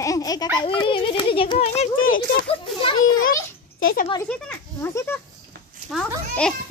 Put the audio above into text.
Kakak, wih, wih, wih, jagonya Cece. Iya. Cece mau di situ, Nak? Mau situ? Mau?